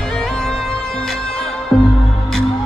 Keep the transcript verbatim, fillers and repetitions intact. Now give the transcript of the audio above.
(no speech)